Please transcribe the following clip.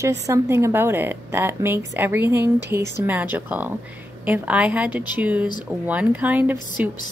Just something about it that makes everything taste magical. If I had to choose one kind of soup